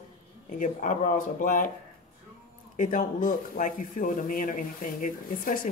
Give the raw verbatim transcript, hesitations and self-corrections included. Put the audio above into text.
and your eyebrows are black, it don't look like you filled them in or anything, it, especially.